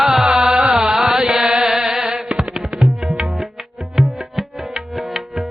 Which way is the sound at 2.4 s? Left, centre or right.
Centre.